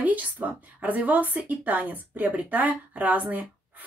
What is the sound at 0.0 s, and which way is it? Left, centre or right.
Speech, right.